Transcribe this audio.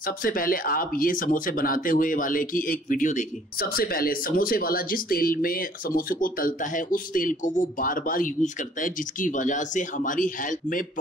सबसे पहले आप ये समोसे बनाते हुए वाले की एक वीडियो देखिए। सबसे पहले समोसे वाला जिस तेल में समोसे को तलता है उस तेल को वो बार बार यूज करता है, जिसकी वजह से हमारी हेल्थ में।